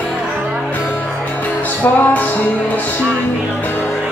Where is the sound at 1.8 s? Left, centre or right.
Left.